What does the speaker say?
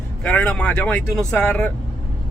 कारण माझ्या माहितीनुसार.